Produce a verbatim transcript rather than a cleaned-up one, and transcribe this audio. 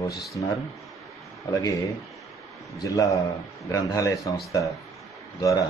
పోషిస్తున్నారు. అలాగే జిల్లా గ్రంథాలయ సంస్థ ద్వారా.